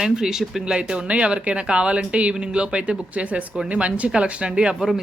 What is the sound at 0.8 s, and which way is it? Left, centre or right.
Speech, right.